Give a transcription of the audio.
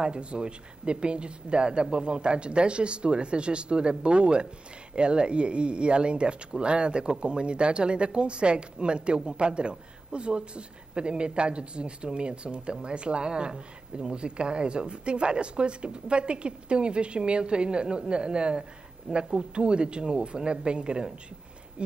Hoje. Depende da boa vontade da gestora. Se a gestora é boa, ela, e além de articulada com a comunidade, ela ainda consegue manter algum padrão. Os outros, metade dos instrumentos não estão mais lá, musicais. Tem várias coisas que vai ter que ter um investimento aí na cultura de novo, né, bem grande.